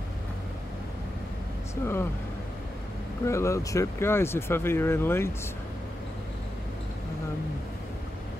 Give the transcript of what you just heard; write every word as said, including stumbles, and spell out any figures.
So, great little trip, guys, if ever you're in Leeds. Um,